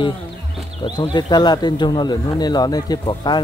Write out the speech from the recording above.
Kom thoob tej tab laj tej nroog no lwm hnub nej los nej thiaj pom qab.